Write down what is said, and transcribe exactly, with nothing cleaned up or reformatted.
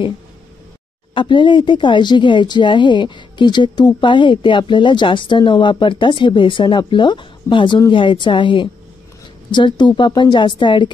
आपल्याला इथे काळजी घ्यायची आहे की जे तूप आहे ते आपल्याला जास्त न वापरताच हे बेसन आपलं भाजून घ्यायचं आहे. जर तूप आपण जास्त ॲड